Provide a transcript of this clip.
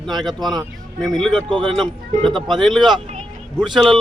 నాయకత్వాన మేము ఇల్లు కట్టుకోగలిగినాం. గత 10 ఏళ్ళుగా గుడిసెలలో.